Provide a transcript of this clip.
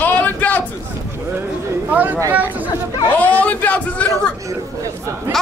All the Deltas. All the Deltas in the room.